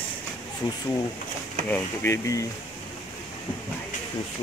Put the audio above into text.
Susu untuk baby. Susu.